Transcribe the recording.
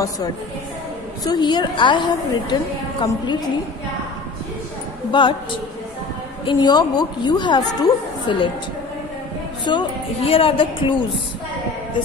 Crossword. So here I have written completely, but in your book you have to fill it. So here are the clues.